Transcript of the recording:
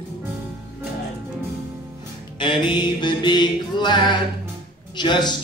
And even be glad just